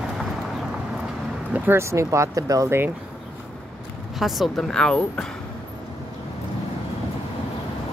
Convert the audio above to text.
The person who bought the building hustled them out.